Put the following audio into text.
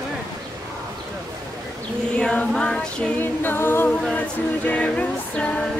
We are marching over to Jerusalem.